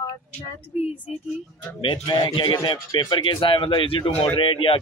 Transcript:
Math भी easy थी। Math में क्या कहते हैं, पेपर कैसा है, मतलब easy to moderate या?